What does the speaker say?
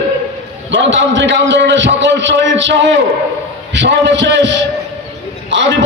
গণতান্ত্রিক আন্দোলনের সকল শহীদ সহ সর্বশেষ আদি।